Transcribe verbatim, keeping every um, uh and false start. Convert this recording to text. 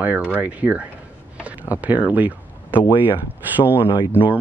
Wire right here. Apparently, the way a solenoid normally